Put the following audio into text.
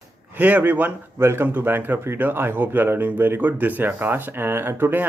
Hey everyone, welcome to Bankrupt Reader. I hope you all are doing very good. This is Akash, and today